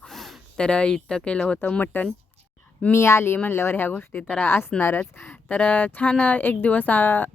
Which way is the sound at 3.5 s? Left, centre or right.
Left.